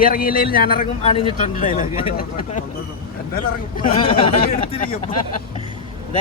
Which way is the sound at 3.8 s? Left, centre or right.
Centre.